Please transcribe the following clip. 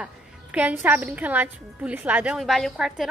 Porque a gente tava brincando lá de polícia ladrão e valeu o quarteirão.